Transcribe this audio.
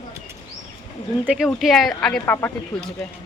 ঘুম থেকে উঠে আগে পাপাকে খুঁজবে।